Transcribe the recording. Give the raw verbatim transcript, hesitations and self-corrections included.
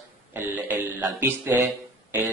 el, el alpiste,